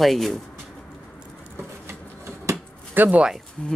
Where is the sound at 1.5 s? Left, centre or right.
Right.